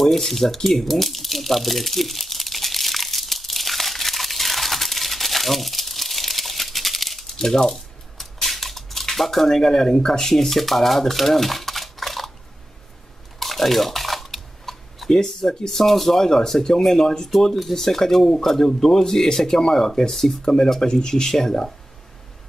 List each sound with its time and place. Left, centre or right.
0.0 s a man's voice: centre
1.0 s crumpling: centre
7.3 s a man's voice: centre
7.7 s a sound: centre
9.6 s speech: centre
13.4 s typing: centre
16.8 s a man's voice: centre